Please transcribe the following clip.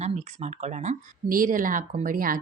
Mix ಮಾಡ್ಕೊಳ್ಳೋಣ. ನೀರೆಲ್ಲ ಹಾಕ್ಕೊಂಬೇಡಿ.